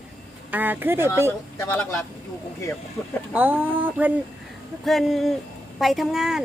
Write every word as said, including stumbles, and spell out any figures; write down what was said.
อ่าคือได้ไป แต่ว่าหลักๆอยู่กรุงเทพ อ๋อเพิ่นเพิ่นไปทำงาน